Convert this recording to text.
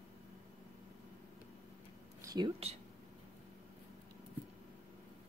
Cute.